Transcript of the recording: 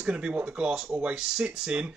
It's going to be what the glass always sits in.